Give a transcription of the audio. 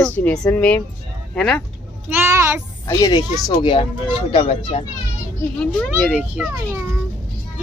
Destination में, है ना? Yes. ये देखिए सो गया छोटा बच्चा, ये देखिए।